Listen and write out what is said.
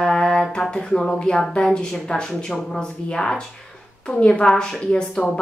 Ta technologia będzie się w dalszym ciągu rozwijać, ponieważ jest to